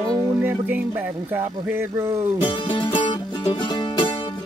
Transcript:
Never came back from Copperhead Road.